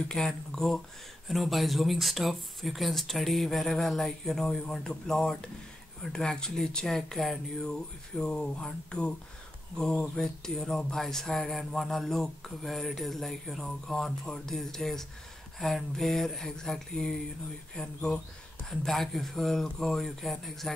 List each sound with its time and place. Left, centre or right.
0.1 s speech: centre
1.3 s speech: centre
7.7 s speech: centre
18.7 s speech: centre